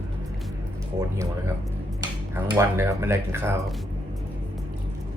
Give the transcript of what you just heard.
โคตรหิวเลยครับ ทั้งวันเลยครับ ไม่ได้กินข้าวครับ